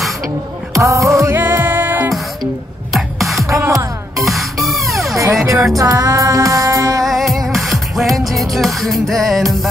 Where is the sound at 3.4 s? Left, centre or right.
Right.